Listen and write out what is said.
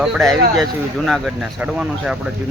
આપણે આવી ગયા છીએ જુનાગઢને, ચડવાનું છે આપણે.